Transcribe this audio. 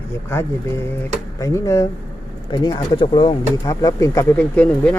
เหยียบคลัตช์เหยียบเบรกไปนิดนึง ไปนี่เอากระจกลงดีครับ แล้วเปลี่ยนกลับไปเป็นเกียร์หนึ่งด้วยนะ